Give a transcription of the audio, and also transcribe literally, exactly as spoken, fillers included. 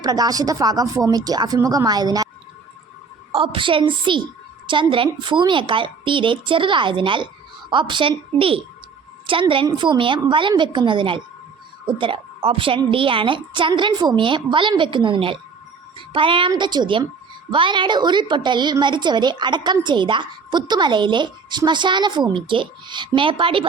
പ്രകാശിത ഭാഗം ഭൂമിക്ക് അഭിമുഖമായതിനാൽ. Option C, ചന്ദ്രൻ ഭൂമിയേക്കാൾ തീരെ ചെറുതായതിനാൽ. ഓപ്ഷൻ ഡി, ചന്ദ്രൻ ഭൂമിയെ വലം വെക്കുന്നതിനാൽ. ഉത്തരം ഓപ്ഷൻ ഡി ആണ്, ചന്ദ്രൻ ഭൂമിയെ വലം വെക്കുന്നതിനാൽ. പതിനേഴാമത്തെ ചോദ്യം, വയനാട് ഉരുൾപൊട്ടലിൽ മരിച്ചവരെ അടക്കം ചെയ്ത പുത്തുമലയിലെ ശ്മശാന ഭൂമിക്ക് മേപ്പാടി.